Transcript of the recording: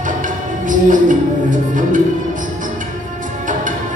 ये महफिल।